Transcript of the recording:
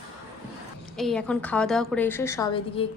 এই এখন খাওয়া দাওয়া করে এসে সব এদিকে।